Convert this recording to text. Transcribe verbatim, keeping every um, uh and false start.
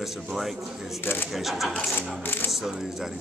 Mister Blank, his dedication to the team, the facilities that he